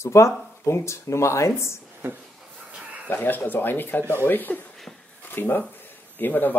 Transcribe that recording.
Super, Punkt Nummer 1. Da herrscht also Einigkeit bei euch. Prima. Gehen wir dann